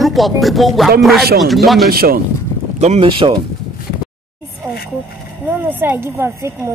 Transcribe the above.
Group of people were Don't mention, bribed with don't money. Mention, don't mention. This uncle no know say I give am fake money.